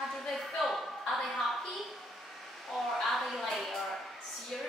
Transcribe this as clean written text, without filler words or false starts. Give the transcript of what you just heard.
How do they feel? Are they happy? Or are they like serious?